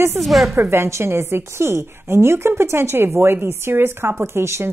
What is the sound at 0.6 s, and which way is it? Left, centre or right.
A woman's voice, right.